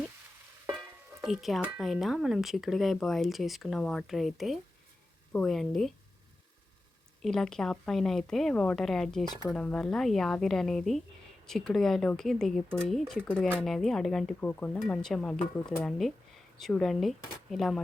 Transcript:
ఈ క్యాప్ పైన మనం చిక్కుడుకాయ బాయిల్ చేసుకున్న వాటర్ అయితే పోయండి. ఇలా క్యాప్ పైన అయితే వాటర్ యాడ్ చేసుకోవడం వల్ల ఈ ఆవిరి అనేది చిక్కుడుకాయలోకి దిగిపోయి చిక్కుడుకాయ అనేది అడుగంటిపోకుండా మంచిగా మగ్గిపోతుందండి. చూడండి, ఇలా.